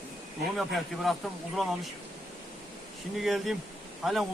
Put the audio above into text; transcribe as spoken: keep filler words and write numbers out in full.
Doğum yaparak diye bıraktım, kuzulamamış. Şimdi geldim. Halen.